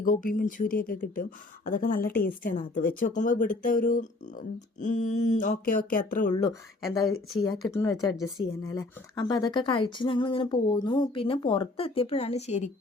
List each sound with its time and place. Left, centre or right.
0.0 s speech: left
7.3 s speech: centre